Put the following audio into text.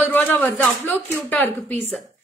ரூபா தான் வருது. அவ்வளோ கியூட்டா இருக்கு பீஸ்.